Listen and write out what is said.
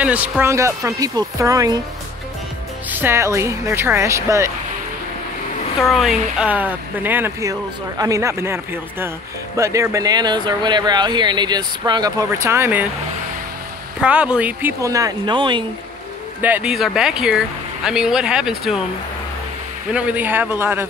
And it sprung up from people throwing, sadly, they're trash, but throwing banana peels, or I mean not banana peels, duh, but they're bananas or whatever out here, and they just sprung up over time, and probably people not knowing that these are back here. I mean, what happens to them? We don't really have a lot of